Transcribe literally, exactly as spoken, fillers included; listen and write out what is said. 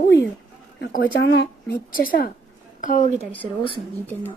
ごいよ。こいつあの、めっちゃさ、顔上げたりするオスに似てんな。